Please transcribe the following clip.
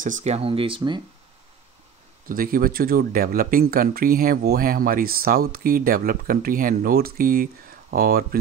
क्या होंगे इसमें? तो देखिए बच्चों, जो डेवलपिंग कंट्री हैं वो है हमारी साउथ की, डेवलप्ड कंट्री है नॉर्थ की, और।